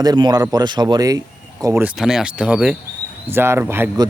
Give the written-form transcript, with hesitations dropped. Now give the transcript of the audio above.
আমাদের মরার পরে সবারই কবরস্থানে আসতে হবে, যার ভাগ্য।